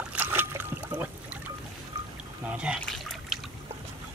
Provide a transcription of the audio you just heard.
Ôi. Nó chứ.